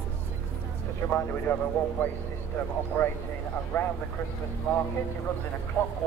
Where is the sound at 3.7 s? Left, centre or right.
Left.